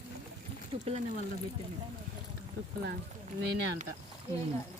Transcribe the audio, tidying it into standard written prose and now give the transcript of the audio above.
తుప్పులనే వల్ల పెట్టింది. తుప్పులా నేనే అంట.